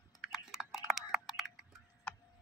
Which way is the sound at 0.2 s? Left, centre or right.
Centre.